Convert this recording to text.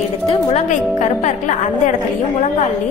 எடுத்து முழங்கை கருப்பா இருக்குல்ல அந்த இடத்துலையும் முழங்கால்லையும்.